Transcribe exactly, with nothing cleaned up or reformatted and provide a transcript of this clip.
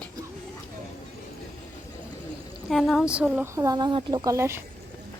Announce হলো রানাঘাট লোকালের।